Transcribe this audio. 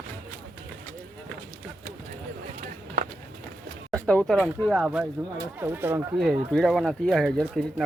રસ્તા ઉતરવાનું કયા ભાઈ, જૂના રસ્તા ઉતરવાનું કીએ, પીડાવાના કયા છે જરખી રીતના.